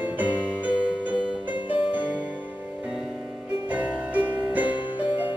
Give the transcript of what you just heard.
(no speech)